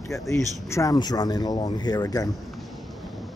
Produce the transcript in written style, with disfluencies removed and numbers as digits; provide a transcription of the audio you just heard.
Get these trams running along here again.